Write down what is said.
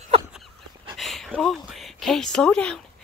Oh, okay, slow down.